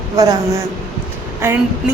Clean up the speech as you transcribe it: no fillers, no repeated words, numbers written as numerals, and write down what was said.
வராங்க. அண்ட்.